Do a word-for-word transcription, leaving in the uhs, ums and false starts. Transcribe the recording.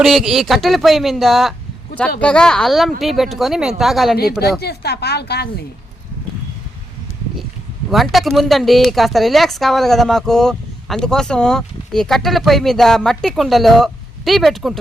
ఇప్పుడు ఈ- ఈ కట్టెల పొయ్యి మీద చక్కగా అల్లం టీ పెట్టుకొని మేము తాగాలండి ఇప్పుడు. దంచేస్తా, పాలు కాగని. వంటకి ముందండి కాస్త రిలాక్స్ కావాలి కదా మాకు, అందుకోసం ఈ కట్టెల పొయ్యి మీద మట్టి కుండలో టీ పెట్టుకుంటున్నాం.